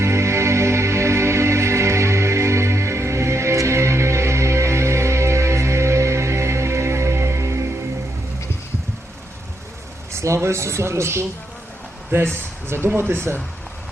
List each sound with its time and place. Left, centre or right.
0.0 s music: right
10.2 s speech: right